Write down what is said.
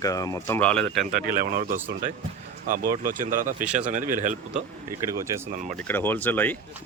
ఇంకా మొత్తం రాలేదు, 10:30 11 వరకు వస్తుంటాయి. ఆ బోట్లు వచ్చిన తర్వాత ఫిషెస్ అనేది వీళ్ళ హెల్ప్తో ఇక్కడికి వచ్చేస్తుంది అనమాట. ఇక్కడ హోల్సేల్ అయ్యి.